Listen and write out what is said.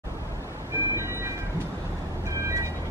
(no speech)